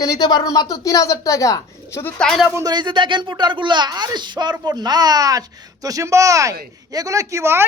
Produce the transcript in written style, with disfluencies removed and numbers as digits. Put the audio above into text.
নিতে পারবেন মাত্র 3000 টাকা। শুধু তাই না বন্ধুরা, এই যে দেখেন পুটারগুলো, আরে সর্বনাশ। জসিম ভাই, এগুলো কি ভাই?